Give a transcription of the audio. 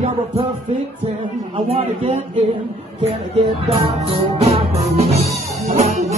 You're a perfect 10. I wanna get in. Can I get down so I can?